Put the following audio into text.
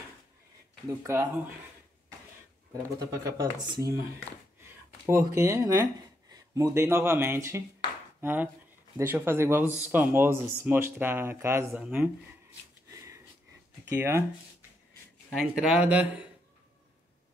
Do carro para botar pra cá pra cima. Porque, né? Mudei novamente. Ah, deixa eu fazer igual os famosos, mostrar a casa, né? Aqui, ó. A entrada.